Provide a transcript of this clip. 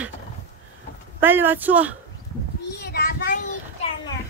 빨리 와, 추워. 위에 나방이 있잖아.